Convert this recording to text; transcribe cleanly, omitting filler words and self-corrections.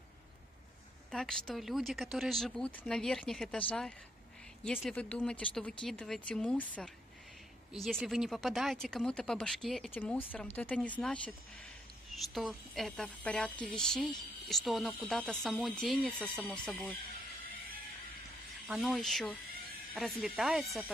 Так что люди, которые живут на верхних этажах, если вы думаете, что выкидываете мусор, и если вы не попадаете кому-то по башке этим мусором, то это не значит, что это в порядке вещей и что оно куда-то само денется, само собой. Оно еще разлетается.